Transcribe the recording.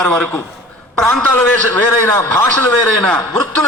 వరకు ప్రాంతాలు వేరైనా, భాషలు వేరైనా, వృత్తులు.